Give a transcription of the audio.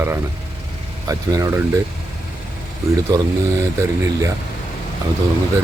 ആണ്. വാച്ച്മാൻ അവിടെ ഉണ്ട്. വീട് തുറന്ന് തരുന്നില്ല. അവൻ തുറന്ന്.